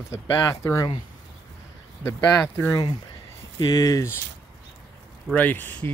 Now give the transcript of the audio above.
The bathroom. The bathroom is right here.